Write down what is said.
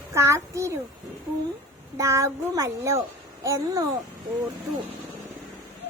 കാത്തിരിപ്പുണ്ടാകുമല്ലോ എന്ന് ഓർത്തു.